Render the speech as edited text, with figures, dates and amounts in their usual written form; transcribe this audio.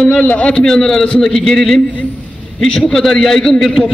Atmayanlar arasındaki gerilim hiç bu kadar yaygın bir toplum.